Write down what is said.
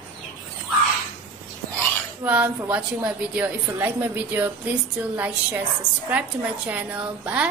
Everyone for watching my video. If you like my video, please do like, share, subscribe to my channel. Bye.